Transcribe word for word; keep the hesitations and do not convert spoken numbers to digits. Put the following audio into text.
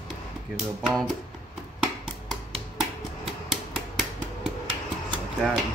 Give it a bump. Like that.